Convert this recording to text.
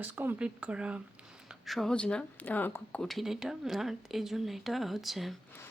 Complete করা সহজ না, খুব কঠিন এটা। আর এই জন্য এটা হচ্ছে।